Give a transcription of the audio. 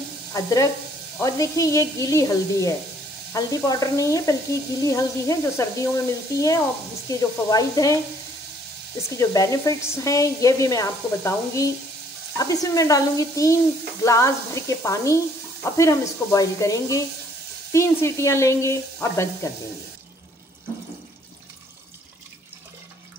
अदरक और देखिए ये गीली हल्दी है, हल्दी पाउडर नहीं है बल्कि गीली हल्दी है जो सर्दियों में मिलती है और इसके जो फ़वाइद हैं, इसके जो बेनिफिट्स हैं, ये भी मैं आपको बताऊंगी। अब इसमें मैं डालूंगी 3 ग्लास भर के पानी और फिर हम इसको बॉईल करेंगे। 3 सीटियाँ लेंगे और बंद कर देंगे।